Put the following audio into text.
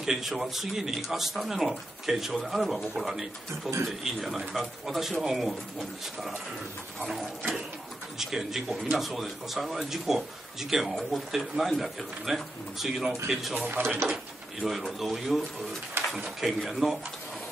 検証は次に生かすための検証であれば僕らにとっていいんじゃないかと私は思うもんですから、事件事故みんなそうですが、幸い事故事件は起こってないんだけどもね、次の検証のためにいろいろどういうその権限の。